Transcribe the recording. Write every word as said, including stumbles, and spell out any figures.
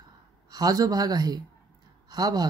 हा जो भाग आहे हा भाग.